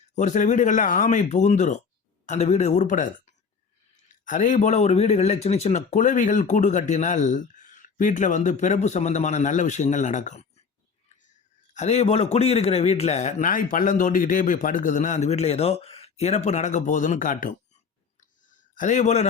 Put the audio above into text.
ஒரு சில வீடுகளில் ஆமை புகுந்துரும், அந்த வீடு உருப்படாது. அதே போல் ஒரு வீடுகளில் சின்ன சின்ன குளவிகள் கூடு கட்டினால் வீட்டில் வந்து பிறப்பு சம்பந்தமான நல்ல விஷயங்கள் நடக்கும். அதே போல் குடியிருக்கிற வீட்டில் நாய் பள்ளம் தோண்டிக்கிட்டே போய் படுக்குதுன்னா அந்த வீட்டில் ஏதோ இறப்பு நடக்க போகுதுன்னு காட்டும். அதே போல்.